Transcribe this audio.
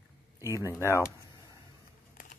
Evening now.